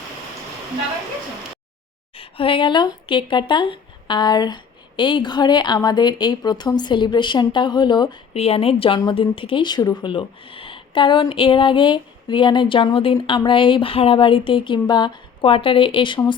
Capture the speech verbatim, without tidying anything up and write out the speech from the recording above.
হয়ে গেল কেক কাটা। আর এই ঘরে আমাদের এই প্রথম সেলিব্রেশনটা হলো রিয়ানের জন্মদিন থেকেই শুরু হলো, কারণ এর আগে রিয়ানের জন্মদিন আমরা এই ভাড়া বাড়িতে কিংবা কোয়ার্টারে এই সমস্ত।